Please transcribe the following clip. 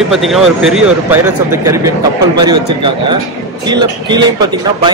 பார்த்தீங்கன்னா ஒரு பெரிய ஒரு pirates of the Caribbean கப்பல் மாதிரி வச்சிருக்காங்க. கீழேயும் பார்த்தீங்கன்னா.